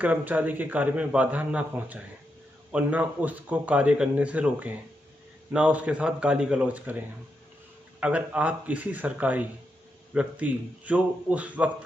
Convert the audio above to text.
कर्मचारी के कार्य में बाधा ना पहुंचाएं और ना उसको कार्य करने से रोकें, ना उसके साथ गाली गलौज करें। अगर आप किसी सरकारी व्यक्ति जो उस वक्त।